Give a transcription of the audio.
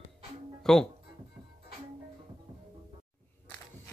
Cool.